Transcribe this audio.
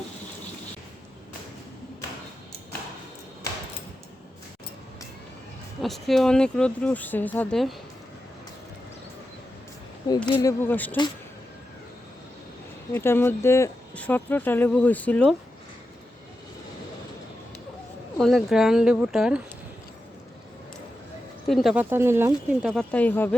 আজকে অনেক রোদ্র উঠছে ছাদে। এই যে লেবু গাছটা, এটার মধ্যে 17টা লেবু হয়েছিল। অনেক গ্রান লেবুটার। তিনটা পাতা নিলাম, তিনটা পাতাই হবে।